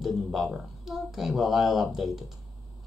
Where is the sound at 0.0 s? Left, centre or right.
Centre.